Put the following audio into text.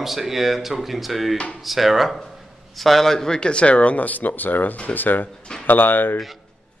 I'm sitting here talking to Sarah. Say hello. We get Sarah on. That's not Sarah. That's Sarah. Hello.